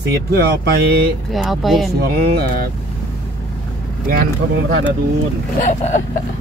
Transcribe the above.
เศษเพื่อเอาไป เพื่อเอาไป บวงสรวงงานพระบรมธาตุนาดูน